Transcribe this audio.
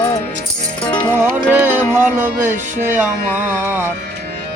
তোরে ভালোবেসে আমার।